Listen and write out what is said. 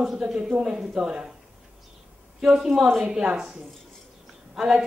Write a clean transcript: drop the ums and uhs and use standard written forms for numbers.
Του τοκετού μέχρι τώρα. Και όχι μόνο η κλάση, αλλά και